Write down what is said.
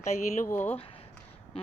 ఇలువు.